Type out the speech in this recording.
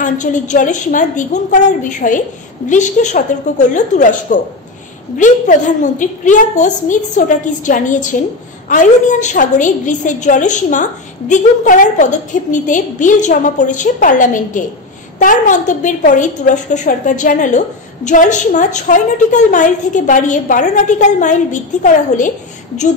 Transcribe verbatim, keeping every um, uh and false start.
আঞ্চলিক জলসীমা দ্বিগুণ করার বিষয়ে গ্রিসকে সতর্ক করল তুরস্ক। গ্রিক প্রধানমন্ত্রী ক্রিয়াকোস মিৎসোটাকিস জানিয়েছেন, আয়োনিয়ান সাগরে গ্রিসের জলসীমা দ্বিগুণ করার পদক্ষেপ নিতে বিল জমা পড়েছে পার্লামেন্টে। তার মন্তব্যের পরেই তুরস্ক সরকার জানালো, জলসীমা ছয় নটিক্যাল মাইল থেকে বাড়িয়ে বারো নটিক্যাল মাইল বৃদ্ধি করা হলে যুদ্ধ।